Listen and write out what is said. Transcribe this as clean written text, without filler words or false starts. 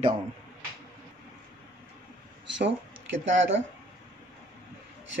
Down. So कितना आया था?